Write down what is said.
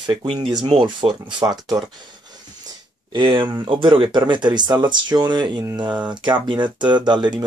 quindi Small Form Factor, ovvero che permette l'installazione in cabinet dalle dimensioni.